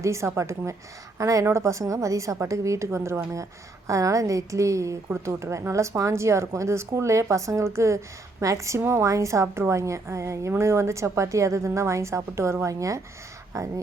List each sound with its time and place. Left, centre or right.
0.0 s a woman's voice: right